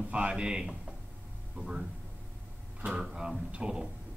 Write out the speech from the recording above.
5A over per total.